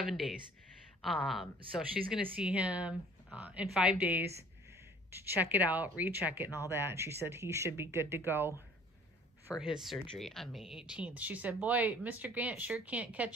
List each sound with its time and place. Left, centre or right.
0.0 s speech: centre
5.4 s speech: centre
9.6 s speech: centre